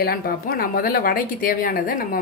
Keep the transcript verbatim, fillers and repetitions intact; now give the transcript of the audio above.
பார்ப்போம். நான் முதல்ல வடைக்கு தேவையானதை நம்ம